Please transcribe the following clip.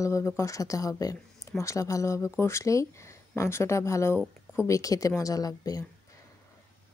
ভালোভাবে কষাতে হবে। মশলা ভালোভাবে কষলেই মাংসটা ভালো খুবই খেতে মজা লাগবে।